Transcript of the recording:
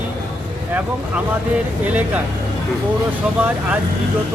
এবং আমাদের এলাকায় পৌরসভার আজ বিগত